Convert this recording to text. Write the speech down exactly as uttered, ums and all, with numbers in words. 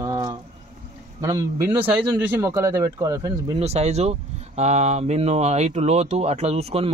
మనం బిన్ను సైజును చూసి మొక్కలు అయితే పెట్టుకోవాలి friends. Binnu size, Binnu height, లోతు అట్లా చూసుకొని.